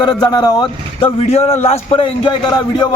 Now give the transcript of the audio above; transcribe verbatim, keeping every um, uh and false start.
करत जाणार आहोत. तर व्हिडिओला लास्टपर्यंत एन्जॉय करा व्हिडिओ.